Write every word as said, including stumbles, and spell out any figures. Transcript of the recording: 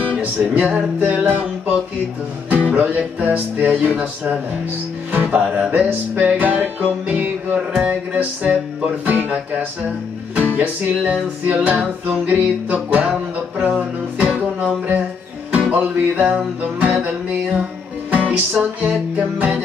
Y enseñártela un poquito, proyectaste ahí unas alas para despegar conmigo. Regresé por fin a casa y el silencio lanzó un grito cuando pronuncié tu nombre, olvidándome del mío, y soñé que me